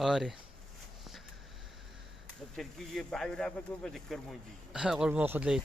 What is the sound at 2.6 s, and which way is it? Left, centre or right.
Speech, centre.